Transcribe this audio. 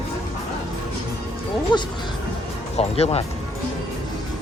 โอ้ย ของเยอะมาก